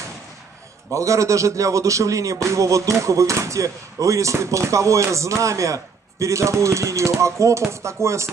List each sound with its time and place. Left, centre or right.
0.9 s music: right